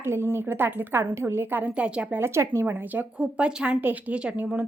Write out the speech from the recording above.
टाकलेली इकडे ताटलीत काढून ठेवले, कारण त्याची आपल्याला चटणी बनवायची आहे. खूपच छान टेस्टी चटणी बनवून.